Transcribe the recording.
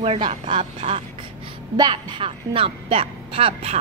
Wear that backpack. Backpack, not backpack.